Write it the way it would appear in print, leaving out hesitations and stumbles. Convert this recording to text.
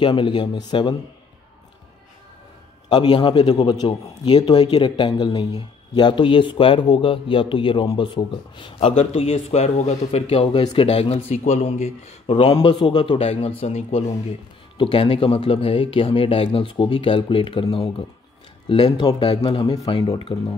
क्या मिल गया हमें? 7। अब यहाँ पे देखो बच्चों, ये तो है कि रेक्टेंगल नहीं है, या तो ये स्क्वायर होगा या तो ये रोम्बस होगा। अगर तो ये स्क्वायर होगा तो फिर क्या होगा, इसके डायगोनल्स इक्वल होंगे, रोम्बस होगा तो डायगोनल्स अनइक्वल होंगे। तो कहने का मतलब है कि हमें डायगोनल्स को भी कैलकुलेट करना होगा, length of diagonal हमें फाइंड आउट करना होगा।